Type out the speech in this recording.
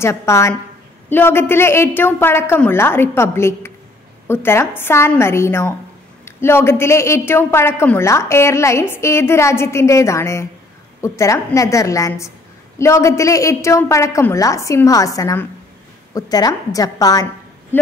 Japan. ലോകത്തിലെ ഏറ്റവും പഴക്കമുള്ള റിപ്പബ്ലിക്? ഉത്തരം സാൻ മറീനോ. ലോകത്തിലെ ഏറ്റവും പഴക്കമുള്ള എയർലൈൻസ് ഏത് രാജ്യത്തിന്റേതാണ്? ഉത്തരം നെതർലാൻഡ്സ്. ലോകത്തിലെ ഏറ്റവും പഴക്കമുള്ള സിംഹാസനം? ഉത്തരം ജപ്പാൻ.